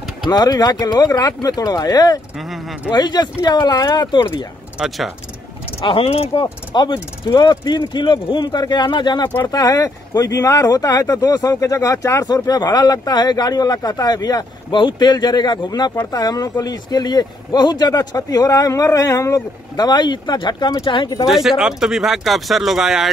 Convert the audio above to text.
नहर विभाग के लोग रात में तोड़वाए, वही जेसीबी वाला आया तोड़ दिया। अच्छा। और हम लोगों को अब 2-3 किलो घूम करके आना जाना पड़ता है। कोई बीमार होता है तो 200 के जगह 400 रुपया भाड़ा लगता है। गाड़ी वाला कहता है भैया बहुत तेल जरेगा, घूमना पड़ता है हम लोग को लिए। इसके लिए बहुत ज्यादा क्षति हो रहा है, मर रहे हैं हम लोग। दवाई इतना झटका में चाहे कि दवाई। जैसे अब तो विभाग का अफसर लोग आया है।